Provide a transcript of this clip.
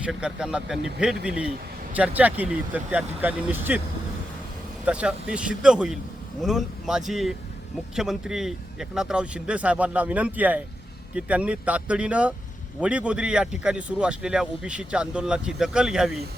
उपोषणकर्त्यांना त्यांनी भेट दिली, चर्चा केली, तर त्या ठिकाणी निश्चित तशा ते सिद्ध होईल. म्हणून माझी मुख्यमंत्री एकनाथराव शिंदे साहेबांना विनंती आहे की त्यांनी तातडीनं वडीगोद्री या ठिकाणी सुरू असलेल्या ओबीसीच्या आंदोलनाची दखल घ्यावी.